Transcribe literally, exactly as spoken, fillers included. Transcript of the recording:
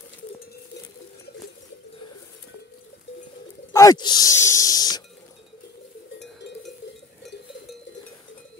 Ach!